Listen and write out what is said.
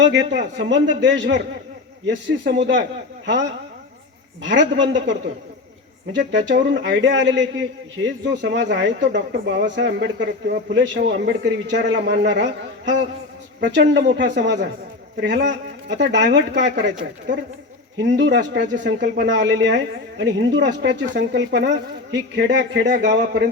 घेता संबंध देशभर SC समुदाय हा भारत बंद करतोय. म्हणजे त्याच्यावरून आयडिया आलेली आहे की हे जो समाज आहे तो डॉक्टर बाबासाहेब आंबेडकर किंवा फुले शाहू आंबेडकरी विचाराला मानणारा हा प्रचंड मोठा समाज आहे. तर ह्याला आता डायव्हर्ट काय करायचं आहे? तर हिंदू राष्ट्राची संकल्पना आलेली आहे आणि हिंदू राष्ट्राची संकल्पना ही खेड्या खेड्या गावापर्यंत.